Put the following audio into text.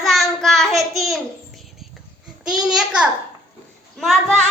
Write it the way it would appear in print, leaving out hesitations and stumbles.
माझा अंक आहे 3. 3 एकक. माझा.